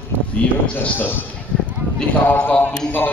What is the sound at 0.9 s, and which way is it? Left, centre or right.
Speech, left.